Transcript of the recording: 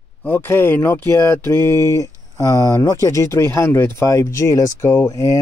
Okay, Nokia G300 5G. Let's go.